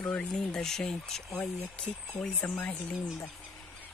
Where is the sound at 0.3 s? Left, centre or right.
Centre.